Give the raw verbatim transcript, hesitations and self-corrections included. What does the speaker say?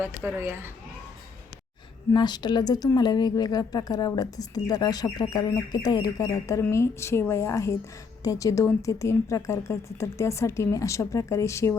करूया. नाश्त्याला जर तुम्हाला वेगवेगळ्या प्रकार आवडत असतील तर अशा प्रकारे नक्की तयारी करा. तर मी शेवया आहेत त्याचे दोन ते तीन प्रकार करते, तर त्यासाठी मी अशा प्रकारे शेव.